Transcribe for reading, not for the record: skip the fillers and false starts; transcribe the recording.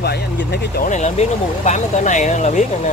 Vậy anh nhìn thấy cái chỗ này là anh biết nó bụi nó bám cái cỡ này là biết rồi nè.